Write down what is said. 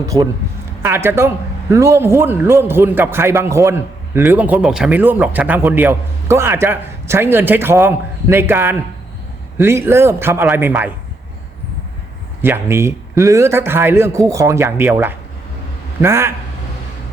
ทุน อาจจะต้องร่วมหุ้นร่วมทุนกับใครบางคน หรือบางคนบอกฉันไม่ร่วมหรอกฉันทำคนเดียว ก็อาจจะใช้เงินใช้ทองในการ ริเริ่มทำอะไรใหม่ ๆ อย่างนี้ หรือถ้าทายเรื่องคู่ครองอย่างเดียวล่ะ นะฮะ